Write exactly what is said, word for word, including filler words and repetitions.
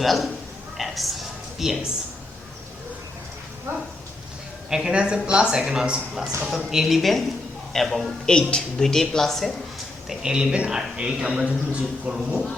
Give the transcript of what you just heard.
Twelve x P x. এখানে আছে plus, এখানে আছে প্লাস, অর্থাৎ ইলেভেন এবং এইট দুইটাই প্লাসে। তো ইলেভেন আর এইট আমরা যখন যোগ করব।